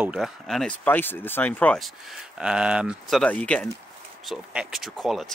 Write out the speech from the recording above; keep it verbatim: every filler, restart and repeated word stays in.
Older, and it's basically the same price. Um, so that you're getting sort of extra quality.